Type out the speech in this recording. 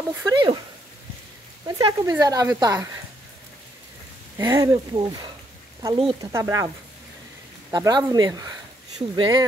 Cabo Frio. Onde será que o miserável tá? É, meu povo. Tá luta, tá bravo. Tá bravo mesmo. Chovendo.